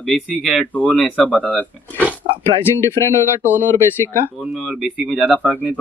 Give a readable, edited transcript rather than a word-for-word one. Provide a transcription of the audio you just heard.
Basic है, tone है, सब बता इसमें। प्राइसिंग डिफरेंट होगा टोन और बेसिक का? टोन में और बेसिक में ज्यादा फर्क नहीं।